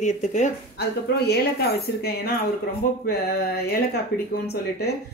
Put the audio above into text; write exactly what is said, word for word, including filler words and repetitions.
அதுக்கப்புறம் ஏலக்காய் வச்சுருக்கேன், ஏன்னா அவருக்கு ரொம்ப ஏலக்காய் பிடிக்கும்னு சொல்லிட்டு.